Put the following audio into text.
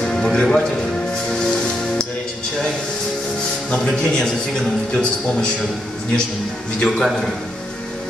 Обогреватель, горячий чай. Наблюдение за филином ведется с помощью внешней видеокамеры.